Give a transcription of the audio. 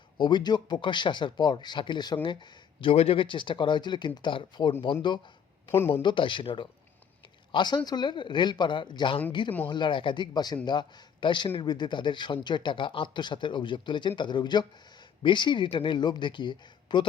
অভিযোগ প্রকাশ্যে আসার পর শাকিলের সঙ্গে যোগাযোগের চেষ্টা করা হয়েছিল, কিন্তু তার ফোন বন্ধ তাইসিনেরও। আসানসোলের রেলপাড়ার জাহাঙ্গীর মহল্লার একাধিক বাসিন্দা তাইসিনের বিরুদ্ধে তাদের সঞ্চয়ের টাকা আত্মসাতের অভিযোগ তুলেছেন। তাদের অভিযোগ, বেশি রিটার্নের লোভ দেখিয়ে।